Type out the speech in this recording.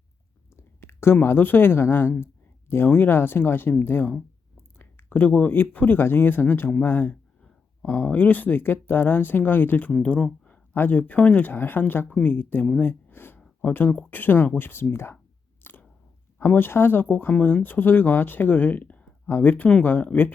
그 마도서에 관한 내용이라 생각하시면 돼요. 그리고 이 풀이 과정에서는 정말 이럴 수도 있겠다라는 생각이 들 정도로 아주 표현을 잘한 작품이기 때문에 저는 꼭 추천하고 싶습니다. 한번 찾아서 꼭 한번 소설과 책을, 웹툰을.